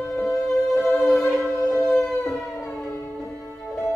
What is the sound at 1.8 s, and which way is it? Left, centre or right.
Howl, centre.